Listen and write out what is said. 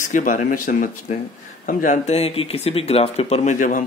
इसके बारे में समझते हैं। हम जानते हैं कि किसी भी ग्राफ पेपर में जब हम